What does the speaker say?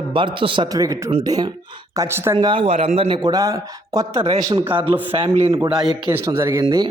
Birth certificate ఉంటే ఖచ్చితంగా వారందరినీ కూడా కొత్త రేషన్ కార్డులు ఫ్యామిలీని కూడా ఎక్కించడం జరిగింది.